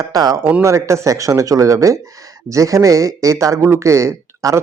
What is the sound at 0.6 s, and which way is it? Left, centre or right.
Speech, right.